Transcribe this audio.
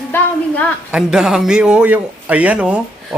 Ang dami nga. Ang dami, oh. Yung, ayan, oh.